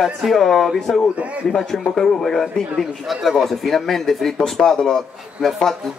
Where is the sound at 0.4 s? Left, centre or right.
Centre.